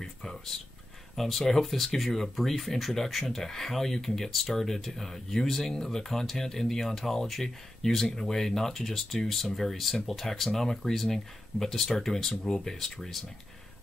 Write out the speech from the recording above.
Post. So I hope this gives you a brief introduction to how you can get started using the content in the ontology, using it in a way not to just do some very simple taxonomic reasoning, but to start doing some rule-based reasoning.